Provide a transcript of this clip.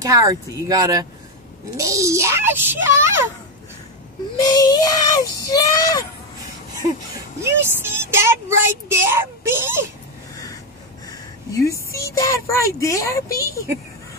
Character. You gotta, Miyasha! Miyasha! You see that right there, B? You see that right there, B?